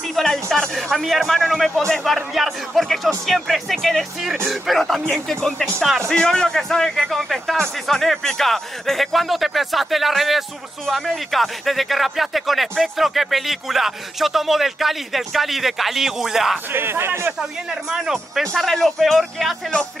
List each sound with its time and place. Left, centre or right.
0.1 s a man's voice: centre
16.7 s speech: right
17.4 s speech: centre